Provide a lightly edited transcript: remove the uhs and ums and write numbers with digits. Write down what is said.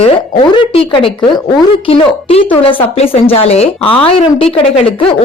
ஒரு டீ கடைக்கு 1 kilo tea தூளை சப்ளை செஞ்சாலே 1000 டீ கடைகளுக்கு.